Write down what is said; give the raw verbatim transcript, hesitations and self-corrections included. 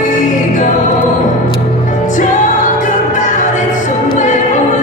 We go. Talk about it somewhere.